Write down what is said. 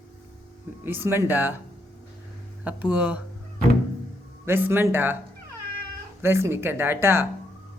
വിസ്മണ്ടാ അപ്പുവോ? വിസ്മണ്ടാ? വിഷമിക്കണ്ട കേട്ടാ.